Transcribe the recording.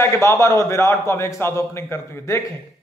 कि बाबर और विराट को हम एक साथ ओपनिंग करते हुए देखें।